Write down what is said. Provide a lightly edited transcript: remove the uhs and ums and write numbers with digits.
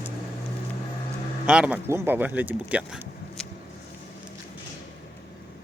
Гарна клумба в вигляді букета.